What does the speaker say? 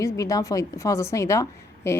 Birden fazla sayıda.